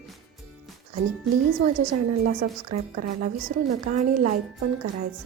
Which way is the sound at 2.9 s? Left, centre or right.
Right.